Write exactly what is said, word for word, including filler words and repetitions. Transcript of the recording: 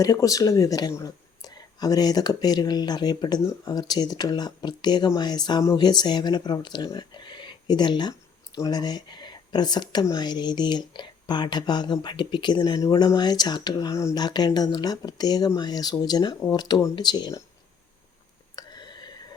അവരെക്കുറിച്ചുള്ള വിവരങ്ങളും അവരേതൊക്കെ പേരുകളിൽ അറിയപ്പെടുന്നു, അവർ ചെയ്തിട്ടുള്ള പ്രത്യേകമായ സാമൂഹ്യ സേവന പ്രവർത്തനങ്ങൾ, ഇതെല്ലാം വളരെ പ്രസക്തമായ രീതിയിൽ പാഠഭാഗം പഠിപ്പിക്കുന്നതിനനുഗുണമായ ചാർട്ടുകളാണ് ഉണ്ടാക്കേണ്ടതെന്നുള്ള പ്രത്യേകമായ സൂചന ഓർത്തുകൊണ്ട് ചെയ്യണം.